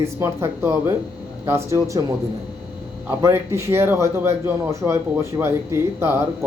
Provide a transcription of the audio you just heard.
Smart থাকতে হবে। কাজটি হচ্ছে মদিনায়। আপনার একটি শেয়ারে হয়তো বা একজন অসহায় প্রবাসী ভাই একটি তার।